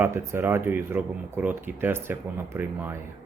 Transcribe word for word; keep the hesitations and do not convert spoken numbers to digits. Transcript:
Це радіо і зробимо короткий тест, як воно приймає.